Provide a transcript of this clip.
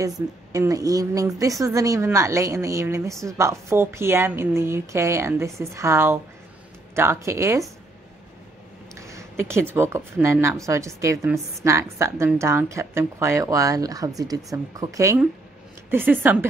Is in the evenings. This wasn't even that late in the evening. This was about 4 p.m. in the UK, and this is how dark it is. The kids woke up from their nap, so I just gave them a snack, sat them down, kept them quiet while Hubsy did some cooking. This is some